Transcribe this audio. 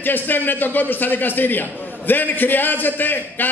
Και στέλνουν τον κόσμο στα δικαστήρια. Δεν χρειάζεται.